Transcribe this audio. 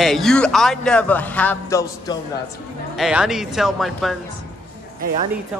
Hey, I never have those donuts. Hey, I need to tell my friends. Hey, I need to tell.